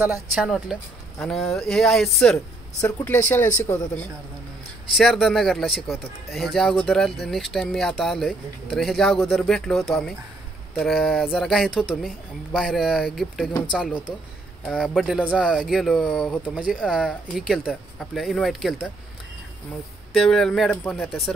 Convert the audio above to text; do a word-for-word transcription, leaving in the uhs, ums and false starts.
चला, छान वाटलं. आणि हे आहे सर. सर कुठल्या शाळेत शिकवता तुम्ही? शारदा नगरला शिकवतात. ह्याच्या अगोदर नेक्स्ट टाइम मी आता आलोय, तर ह्याच्या अगोदर भेटलो होतो आम्ही. तर अं, जरा घाईत होतो मी, बाहेर गिफ्ट घेऊन चाललो होतो. बड्डेला जा गेलो होतो, म्हणजे अं, हे केलं होतं आपल्या इन्व्हाइट केलं होतं. मग त्यावेळेला मॅडम पण होत्या सर.